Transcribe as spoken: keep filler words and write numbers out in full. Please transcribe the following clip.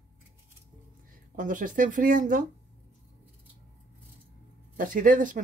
Cuando se esté enfriando, las iré desmenuzando.